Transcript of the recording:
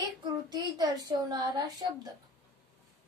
कृती दर्शवणारा शब्द.